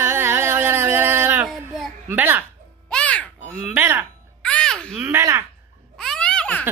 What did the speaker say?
Bella. Bella. Bella.